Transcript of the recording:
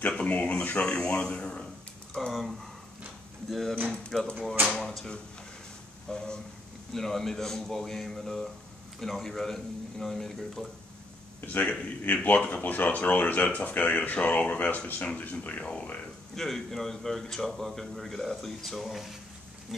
Get the move and the shot you wanted there? Yeah, I mean, got the ball where I wanted to. You know, I made that move all game, and you know, he read it, and you know, he made a great play. He had blocked a couple of shots earlier. Is that a tough guy to get a shot over, Vasquez Simmons? He seems like a hell of a Yeah, you know, he's a very good shot blocker, very good athlete. So, you